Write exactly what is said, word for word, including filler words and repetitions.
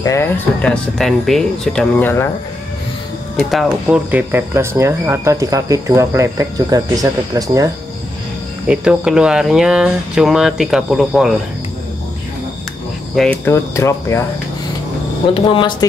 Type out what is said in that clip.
Oke, sudah standby, sudah menyala. Kita ukur di B plusnya atau di kaki dua flyback juga bisa B plusnya. Itu keluarnya cuma tiga puluh volt, yaitu drop ya. Untuk memastikan